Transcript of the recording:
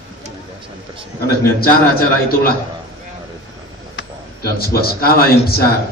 Karena dengan cara-cara itulah, dalam sebuah skala yang besar,